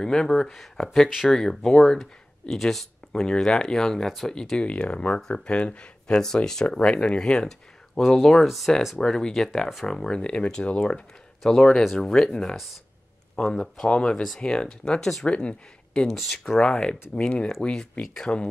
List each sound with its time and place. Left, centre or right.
0.0 s speech: centre
4.6 s speech: left
6.2 s speech: centre
8.1 s speech: centre
8.5 s speech: centre
8.9 s speech: centre
9.8 s speech: centre
11.4 s speech: centre
11.8 s speech: centre
12.1 s speech: centre
15.0 s speech: centre
15.2 s speech: left
16.1 s speech: centre
16.6 s speech: left